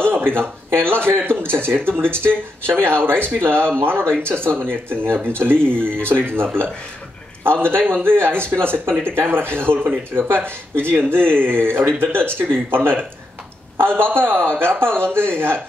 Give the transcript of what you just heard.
அதுவும் அப்படி தான் எல்லாம் எடுத்து முடிச்சாச்சு. எடுத்து முடிச்சுட்டு ஷமி ஒரு ஹை ஸ்பீடில் மானோட இன்செட்ஸ்லாம் கொஞ்சம் எடுத்துங்க அப்படின்னு சொல்லிட்டு இருந்தாப்புல. அந்த டைம் வந்து ஹை ஸ்பீட்லாம் செட் பண்ணிவிட்டு கேமரா கையில் ஹோல்ட் பண்ணிட்டு இருக்கப்ப விஜய் வந்து அப்படி பிரெட் வச்சுட்டு இப்படி பண்ணார். அது பார்த்தா கரெக்டாக அது வந்து.